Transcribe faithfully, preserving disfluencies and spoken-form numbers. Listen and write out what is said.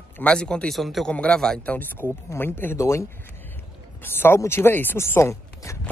Mas enquanto isso eu não tenho como gravar, então desculpa, me perdoem. Só o motivo é esse, o som.